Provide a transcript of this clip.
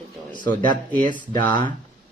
So that is the